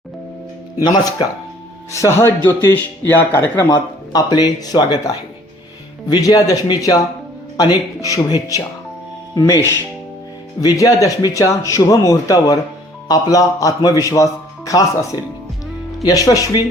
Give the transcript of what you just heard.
नमस्कार, सहज ज्योतिष या कार्यक्रमात आपले स्वागत आहे. विजयादशमीच्या अनेक शुभेच्छा. मेष, विजयादशमीच्या शुभ मुहूर्तावर आपला आत्मविश्वास खास असेल. यशस्वी.